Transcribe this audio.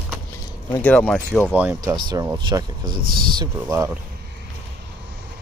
I'm gonna get out my fuel volume tester and we'll check it because it's super loud.